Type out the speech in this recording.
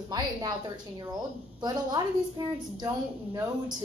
My now 13-year-old, but a lot of these parents don't know to